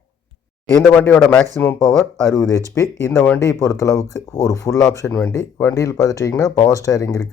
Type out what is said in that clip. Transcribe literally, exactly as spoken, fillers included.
இந்த வண்டியோட maximum power அறுபது ஹெச்பி. இந்த வண்டியை பொறுத்தளவுக்கு ஒரு ஃபுல் ஆப்ஷன் வண்டி. வண்டியில் பார்த்துட்டிங்கன்னா பவர் ஸ்டேரிங் இருக்குது.